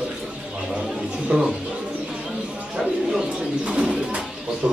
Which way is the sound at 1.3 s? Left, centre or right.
Centre.